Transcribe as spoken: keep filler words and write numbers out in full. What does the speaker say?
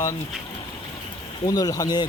오늘 항해.